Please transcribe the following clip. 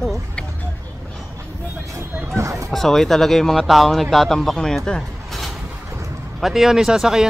Pasaway talaga yung mga tao nagtatambak na ito. Pati yun, isasakay.